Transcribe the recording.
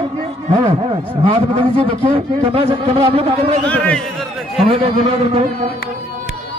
हाँ, हाथ में दे दीजिए। देखिए कैमरा, कैमरा हम लोग का कैमरा इधर देखो, हम लोग का कैमरा देखो।